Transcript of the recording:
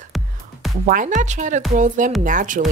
Why not try to grow them naturally?